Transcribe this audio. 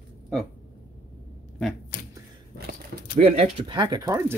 Oh. Yeah. We got an extra pack of cards.